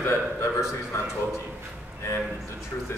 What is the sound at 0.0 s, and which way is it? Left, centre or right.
Speech, left.